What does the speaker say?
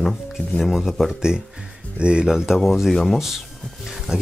Aquí tenemos la parte del altavoz, digamos. Aquí.